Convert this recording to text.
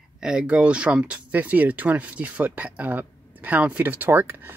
It goes from 50 to 250 pound-feet of torque.